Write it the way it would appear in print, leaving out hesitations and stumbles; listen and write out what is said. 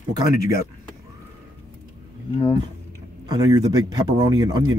What kind did you get? I know you're the big pepperoni and onion